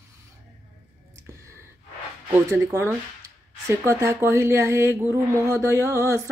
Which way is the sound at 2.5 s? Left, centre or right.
Right.